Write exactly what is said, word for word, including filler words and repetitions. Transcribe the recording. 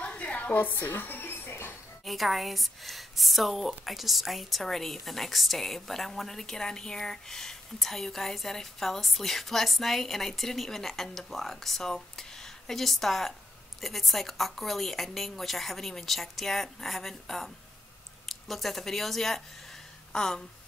We'll see. Hey guys, so I just, I, it's already the next day, but I wanted to get on here and tell you guys that I fell asleep last night and I didn't even end the vlog. So I just thought if it's like awkwardly ending, which I haven't even checked yet, I haven't um, looked at the videos yet, um,